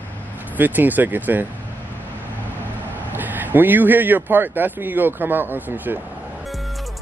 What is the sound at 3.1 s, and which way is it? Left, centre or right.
Speech, right.